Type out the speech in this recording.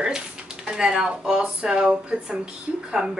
And then I'll also put some cucumber.